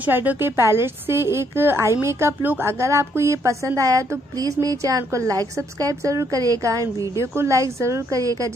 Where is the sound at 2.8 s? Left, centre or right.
Right.